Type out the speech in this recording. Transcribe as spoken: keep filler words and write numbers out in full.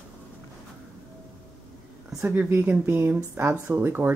So if your vegan beams, absolutely gorgeous.